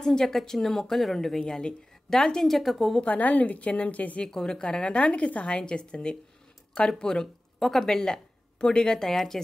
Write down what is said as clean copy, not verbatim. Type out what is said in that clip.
దాల్చిన చెక్క చిన్న ముక్కలు 2 వేయాలి. దాల్చిన చెక్క కొవ్వు కణాలను విచ్ఛిన్నం చేసి కొవ్వు కరగడానికి సహాయం చేస్తుంది. కర్పూరం ఒక బెల్ల పొడిగా తయారు చేసి.